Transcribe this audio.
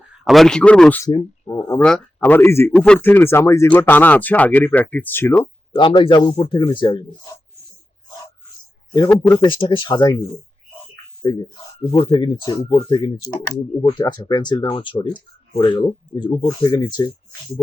আবার কি করবো? সেম আমরা আবার এই যে উপর থেকে নিচে, আমরা এই যেগুলো টানা আছে আগেরই প্র্যাকটিস ছিল, তো আমরা যাবো উপর থেকে নিচে আসবো, এরকম পুরো পেজটাকে সাজাই নিব। এই যে উপর থেকে নিচে, উপর থেকে নিচে, উপর থেকে, আচ্ছা পেন্সিলটা আমার ছড়ি পড়ে গেল। এই যে উপর থেকে নিচে, উপর।